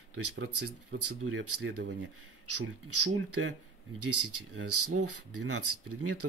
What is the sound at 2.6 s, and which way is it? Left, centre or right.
Speech, right.